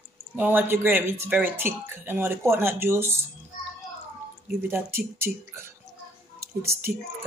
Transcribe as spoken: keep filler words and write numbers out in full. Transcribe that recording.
Don't watch the gravy, it's very thick. And what the coconut juice, give it a thick, thick. It's thick.